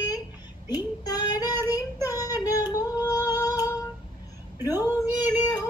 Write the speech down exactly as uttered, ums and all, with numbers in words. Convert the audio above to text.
ধিমতানা ধিমতানা মন রঙিন।